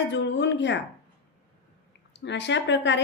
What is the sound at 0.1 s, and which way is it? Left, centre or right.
Speech, left.